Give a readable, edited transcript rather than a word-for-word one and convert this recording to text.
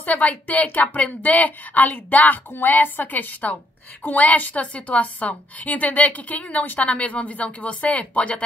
Você vai ter que aprender a lidar com essa questão, com esta situação. Entender que quem não está na mesma visão que você pode até